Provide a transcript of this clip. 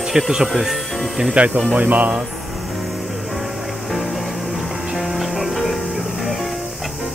チケットショップです。行ってみたいと思います。